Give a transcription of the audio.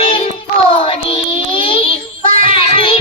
कोरी. पाठी.